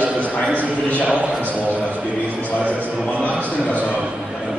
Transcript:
Das Einzel für dich ja auch ganz vorteilhaft gewesen. Zwei Sätze Roman Leistung, das war.